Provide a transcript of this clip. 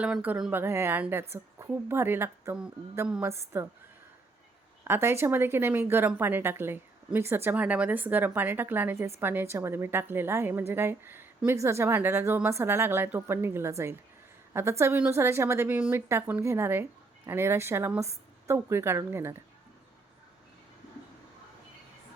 कालवण करून बघा, ह्या अंड्याचं खूप भारी लागतं, एकदम मस्त. आता याच्यामध्ये की नाही मी गरम पाणी टाकले, मिक्सरच्या भांड्यामध्येच गरम पाणी टाकलं आणि तेच पाणी याच्यामध्ये मी टाकलेलं आहे. म्हणजे काय, मिक्सरच्या भांड्याला जो मसाला लागला आहे तो पण निघला जाईल. आता चवीनुसार याच्यामध्ये मी मीठ टाकून घेणार आहे आणि रश्श्याला मस्त उकळी काढून घेणार आहे.